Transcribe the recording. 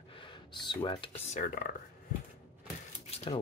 Suat Serdar. Just kind of